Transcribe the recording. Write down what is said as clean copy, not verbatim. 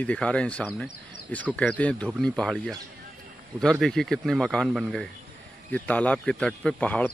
दिखा रहे हैं सामने, इसको कहते हैं धुबनी पहाड़िया। उधर देखिए कितने मकान बन गए। ये तालाब के तट पे पहाड़।